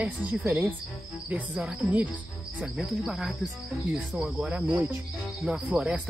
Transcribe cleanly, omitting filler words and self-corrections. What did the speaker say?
Espécies diferentes desses aracnídeos. Se alimentam de baratas e estão agora à noite na floresta.